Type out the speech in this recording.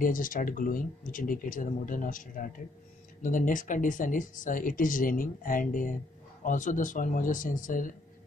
Has started glowing, which indicates that the motor now started. Now the next condition is it is raining, and also the soil moisture sensor.